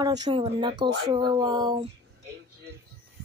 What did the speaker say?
Auto train with Knuckles for a little while.